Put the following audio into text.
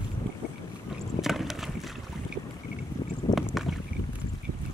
(no speech)